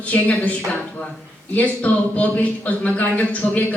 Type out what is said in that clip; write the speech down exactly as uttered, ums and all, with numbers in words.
Cienia do światła. Jest to opowieść o zmaganiach człowieka.